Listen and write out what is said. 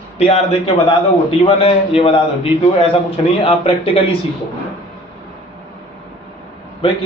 TR देख के बता दो वो T1 है, ये बता दो T2, ऐसा कुछ नहीं है। आप प्रैक्टिकली सीखो भाई।